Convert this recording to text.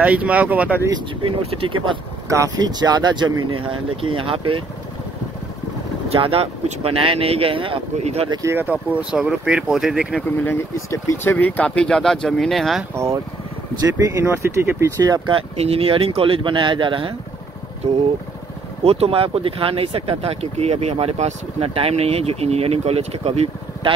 Guys मैं आपको बता दूं, इस जेपी यूनिवर्सिटी के पास काफ़ी ज़्यादा ज़मीनें हैं, लेकिन यहाँ पे ज़्यादा कुछ बनाए नहीं गए हैं। आपको इधर देखिएगा तो आपको सैकड़ों पेड़ पौधे देखने को मिलेंगे। इसके पीछे भी काफ़ी ज़्यादा ज़मीनें हैं और जेपी यूनिवर्सिटी के पीछे आपका इंजीनियरिंग कॉलेज बनाया जा रहा है। तो वो तो मैं आपको दिखा नहीं सकता था क्योंकि अभी हमारे पास उतना टाइम नहीं है। जो इंजीनियरिंग कॉलेज के कभी टाइम।